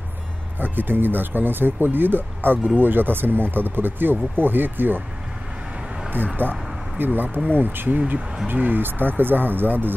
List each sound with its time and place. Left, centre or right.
0.6 s speech: right
6.0 s speech: right